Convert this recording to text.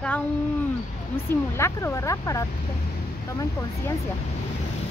Un simulacro, ¿verdad? Para que tomen conciencia.